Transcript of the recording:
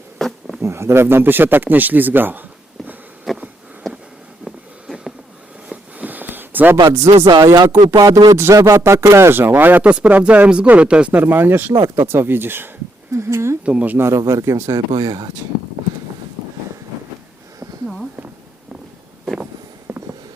Drewno by się tak nie ślizgało. Zobacz, Zuza, jak upadły drzewa, tak leżał. A ja to sprawdzałem z góry, to jest normalnie szlak, to co widzisz. Tu można rowerkiem sobie pojechać. No.